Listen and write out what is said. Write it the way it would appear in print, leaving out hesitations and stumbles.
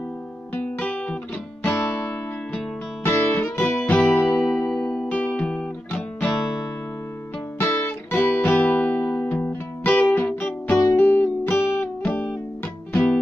(no speech)